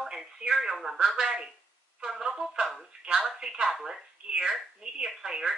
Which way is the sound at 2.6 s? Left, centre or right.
Centre.